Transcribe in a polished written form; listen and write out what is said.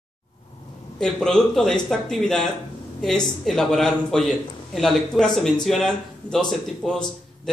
El producto de esta actividad es elaborar un folleto. En la lectura se mencionan 12 tipos de